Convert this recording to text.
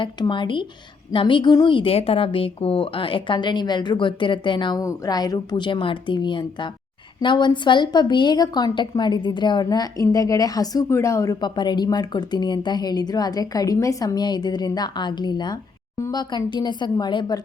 ಮಾಡಿ ನಮಿಗೂ ಇದೇ ಥರ ಬೇಕು, ಯಾಕಂದರೆ ನೀವೆಲ್ಲರೂ ಗೊತ್ತಿರುತ್ತೆ ನಾವು ರಾಯರು ಪೂಜೆ ಮಾಡ್ತೀವಿ ಅಂತ. ನಾವು ಒಂದು ಸ್ವಲ್ಪ ಬೇಗ ಕಾಂಟ್ಯಾಕ್ಟ್ ಮಾಡಿದ್ದಿದ್ರೆ ಅವ್ರನ್ನ ಹಿಂದೆಗಡೆ ಹಸು ಕೂಡ ಅವರು ಪಾಪ ರೆಡಿ ಮಾಡಿಕೊಡ್ತೀನಿ ಅಂತ ಹೇಳಿದರು. ಆದರೆ ಕಡಿಮೆ ಸಮಯ ಇದ್ದಿದ್ದರಿಂದ ಆಗಲಿಲ್ಲ. ತುಂಬ ಕಂಟಿನ್ಯೂಸ್ ಆಗಿ ಮಳೆ.